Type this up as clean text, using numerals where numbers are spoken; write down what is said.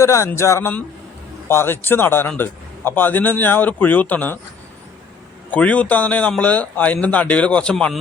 ഒരു അഞ്ചാറെണ്ണം പറിച്ച് നടാനുണ്ട്. അപ്പോൾ അതിന് ഞാൻ ഒരു കുഴി കുത്താണ്. കുഴി കുത്താന്നുണ്ടെങ്കിൽ നമ്മൾ അതിന്റെ നടുവിൽ കുറച്ച് മണ്ണ്.